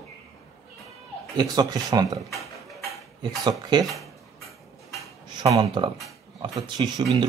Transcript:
X অক্ষের সমান্তরাল, x অক্ষের সমান্তরাল, অর্থাৎ শীর্ষবিন্দুর।